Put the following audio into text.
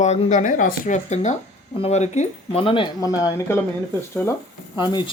భాగంగానే రాష్ట్ర వ్యాప్తంగా ఉన్నవారికి మొన్న ఎన్నికల మేనిఫెస్టోలో హామీ.